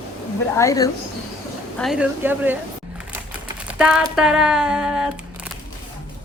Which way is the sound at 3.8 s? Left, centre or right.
Centre.